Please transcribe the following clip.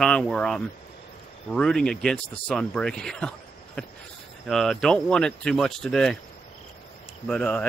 Time where I'm rooting against the sun breaking out. Don't want it too much today, but